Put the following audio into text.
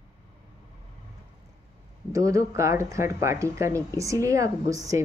दो दो card third party का नहीं, इसीलिए आप गुस्से।